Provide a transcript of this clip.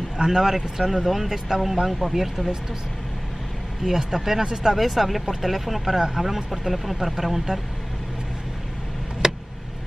Andaba registrando dónde estaba un banco abierto de estos. Y hasta apenas esta vez hablamos por teléfono para preguntar.